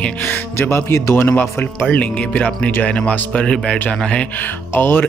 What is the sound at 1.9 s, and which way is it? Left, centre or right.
Speech, left.